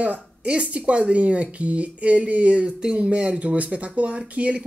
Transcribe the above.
Este quadrinho aqui, ele tem um mérito espetacular que ele